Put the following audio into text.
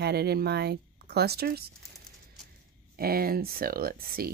Had it in my clusters. And so let's see.